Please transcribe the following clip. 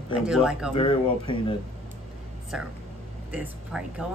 I do like them. Very well painted. So this probably go.